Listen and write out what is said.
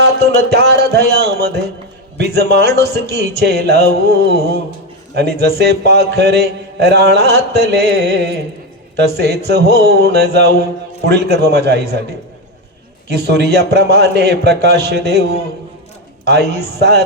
त्या हृदयामध्ये बीज माणुसकीचे लावू आणि जसे पाखरे रानातले तसेच होऊन जाऊ. पुढील कडवं माझ्या आईसाठी की सूर्याप्रमाणे प्रकाश देऊ आई.